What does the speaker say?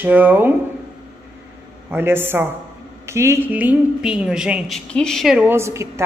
Chão. Olha só, que limpinho, gente, que cheiroso que tá.